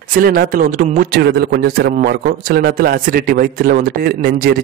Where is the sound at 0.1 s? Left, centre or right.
Right.